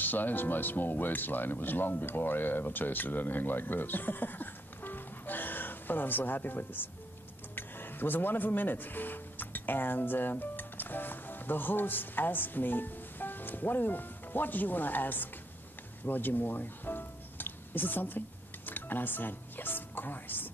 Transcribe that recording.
Size of my small waistline, it was long before I ever tasted anything like this. But I'm so happy for this. It was a wonderful minute. And the host asked me, what do you want to ask Roger Moore? Is it something? And I said, yes, of course.